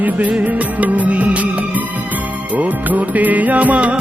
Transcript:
তুমি ও ঠোঁটে আমার।